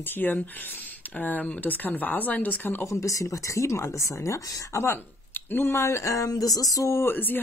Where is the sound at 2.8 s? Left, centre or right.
Left.